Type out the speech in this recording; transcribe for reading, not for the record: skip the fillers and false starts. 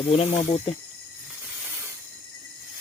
Tabunan mo mabuti.